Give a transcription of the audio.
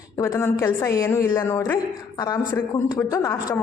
ಇವತ್ತು ನನ್ನ ಕೆಲಸ ಏನೂ ಇಲ್ಲ ನೋಡಿರಿ, ಆರಾಮ್ ಸರಿ ಕುಂತ್ಬಿಟ್ಟು ನಾಷ್ಟ.